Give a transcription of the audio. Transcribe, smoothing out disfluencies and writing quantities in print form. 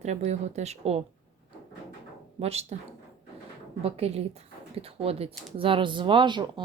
Треба його теж. О, бачите, бакеліт підходить. Зараз зважу.